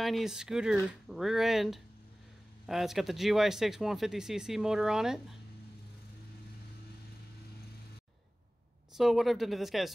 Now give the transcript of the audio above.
Chinese scooter rear end. It's got the GY6 150cc motor on it. So what I've done to this guy